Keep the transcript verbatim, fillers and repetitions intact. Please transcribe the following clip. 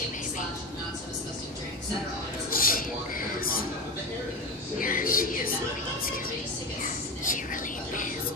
Slash not so disgusting drinks that are all She is. Yeah, she is. Excuse me. She really is.